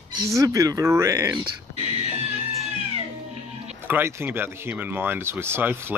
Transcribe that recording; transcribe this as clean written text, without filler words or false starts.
This is a bit of a rant. The great thing about the human mind is we're so flexible.